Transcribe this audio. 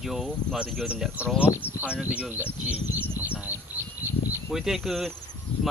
យោបាទទុយោទម្លាក់គ្រាប់ហើយនិងទុយោទម្លាក់ជីផងដែរមួយទៀតគឺ។